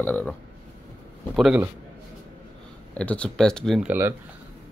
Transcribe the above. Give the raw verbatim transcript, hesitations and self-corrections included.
Colour আরও পড়ে গেল। এটা হচ্ছে paste green colour.